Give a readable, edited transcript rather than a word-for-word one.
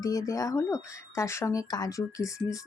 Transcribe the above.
দিয়ে দেওয়া হলো, তার সঙ্গে কাজু কিশমিশ।